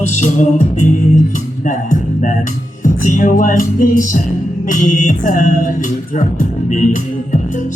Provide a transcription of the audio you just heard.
โชคดีขนาดนั้น ที่วันนี้ฉันมีเธออยู่ตรงนี้